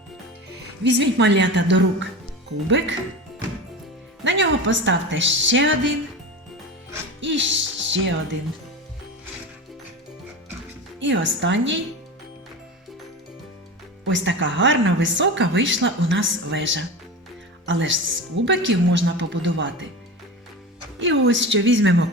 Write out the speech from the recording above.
Візьміть, малята, до рук кубик, на нього поставте ще один і ще один. І останній. Ось така гарна, висока вийшла у нас вежа. Але ж з кубиків можна побудувати. І ось що візьмемо.